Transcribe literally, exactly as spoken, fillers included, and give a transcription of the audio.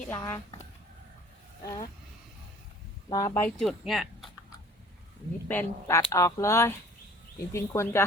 ลา นะ ลาใบจุดเนี่ย นี่เป็นตัดออกเลย จริงๆควรจะ